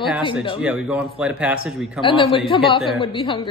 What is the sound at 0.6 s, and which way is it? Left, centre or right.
Speech, centre.